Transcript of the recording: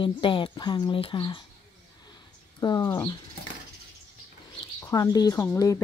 นแตกพังเลยค่ะ ก็ ความดีของเล